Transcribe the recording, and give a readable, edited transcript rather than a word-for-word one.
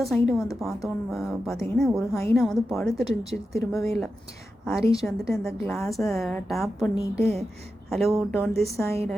Side வந்து பார்த்தோன்னு பார்த்தீங்கன்னா ஒரு ஹைனா வந்து படுத்துட்டு இருந்துச்சு, திரும்பவே இல்லை. ஹரிஷ் வந்துட்டு அந்த கிளாஸை டேப் பண்ணிவிட்டு hello turn this side.